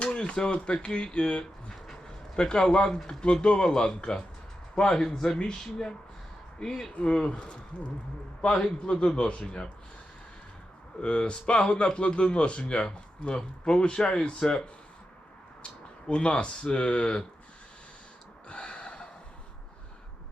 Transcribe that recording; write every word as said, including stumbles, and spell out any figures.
Формується от такий, е, така ланка, плодова ланка, пагін заміщення і е, пагін плодоношення. Е, з пагона плодоношення, ну, получається у нас е,